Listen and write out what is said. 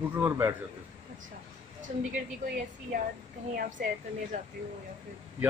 Scooter पर बैठ जाते थे। अच्छा, चंडीगढ़ की कोई ऐसी याद, कहीं आप सैर करने जाते हो या फिर?